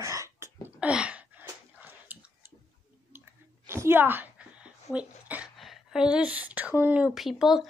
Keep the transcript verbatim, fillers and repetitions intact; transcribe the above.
Yeah. Wait. Are these two new people?